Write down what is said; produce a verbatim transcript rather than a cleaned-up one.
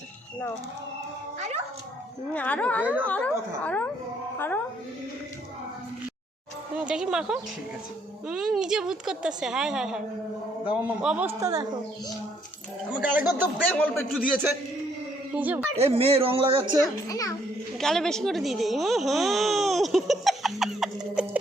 নাও। হুম, আরো আরো আরো আরো আরো। হুম, দেখি মাখো। ঠিক আছে। হুম, নিজে ভূত করতেছে। হায় হায় হায়, দাও মাম্মা। অবস্থা দেখো। আমাকে আরেকবার তো ব্যাং অল্প একটু দিয়েছে। নিজে। এ মেয়ে রং লাগাচ্ছে। গালে বেশি করে দিয়ে দিই। হুম হুম।